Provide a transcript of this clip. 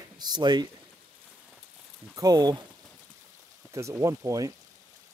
slate, and coal, because at one point